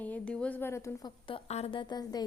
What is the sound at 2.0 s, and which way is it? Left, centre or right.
Speech, left.